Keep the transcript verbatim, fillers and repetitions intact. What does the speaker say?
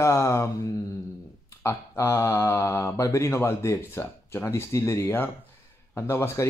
A, mm, a, a Barberino Valdelsa, c'è una distilleria, andavo a scaricare.